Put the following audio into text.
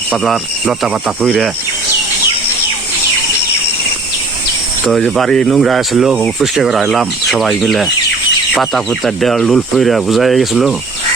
পাতার লতা পাতা ফুইরে। তো ওই যে বাড়ি নোংরা ছিল, পরিষ্কার করা হলাম সবাই মিলে। পাতা পুতা ডেল ডুল ফুইরে বুঝাই গেছিলো।